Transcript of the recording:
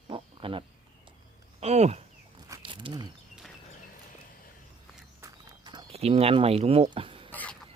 เหมาะขนาด โอ้ ทีมงานใหม่ลุงโม